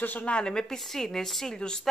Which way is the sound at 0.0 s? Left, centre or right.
Left.